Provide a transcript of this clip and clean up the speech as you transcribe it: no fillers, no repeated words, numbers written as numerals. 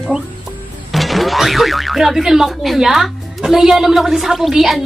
Oh. Grabe ka naman, kuya. Nahiya naman ako din sa kapugian.